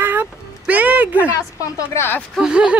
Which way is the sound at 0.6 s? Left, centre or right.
Centre.